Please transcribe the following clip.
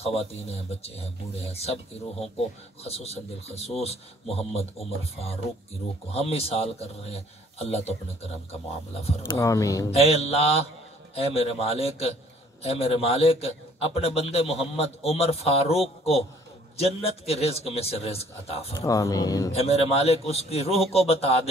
ख़वातीन हैं, बच्चे हैं, बूढ़े हैं, सब की रूहों को, ख़ुसूसन बिलख़ुसूस मोहम्मद उमर फ़ारूक की रूह को हम मिसाल कर रहे हैं। अल्लाह तो अपने करम का मामला फरमा। आमीन। ऐ अल्लाह, ऐ मेरे मालिक, ऐ मेरे मालिक, अपने बंदे मोहम्मद उमर फ़ारूक को जन्नत के रिज़्क में से रिज़्क अता फरमा। आमीन। ऐ मेरे मालिक, उसकी रूह को बता दे।